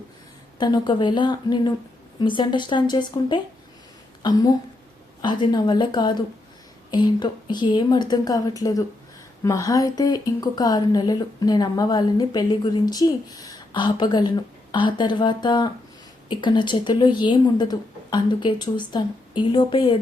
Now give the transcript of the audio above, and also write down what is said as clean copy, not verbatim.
తను ఒకవేళ నిన్ను మిస్అండర్స్టాండ్ చేసుకుంటే? అమ్మో, అది నా వల్ల కాదు. ఏంటో ఏం అర్థం కావట్లేదు. మహా అయితే ఇంకొక 6 నెలలు నేను అమ్మ వాళ్ళని పెళ్లి గురించి ఆపగలను. ఆ తర్వాత ఇక నా చేతుల్లో ఏముండదు. అందుకే చూస్తాను, ఈలోపే.